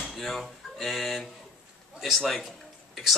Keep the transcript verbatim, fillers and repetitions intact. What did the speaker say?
You know, and it's like.